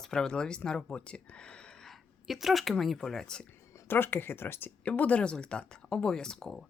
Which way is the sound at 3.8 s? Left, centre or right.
Left.